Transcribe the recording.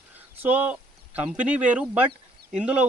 so company వేరు, but ఇందులో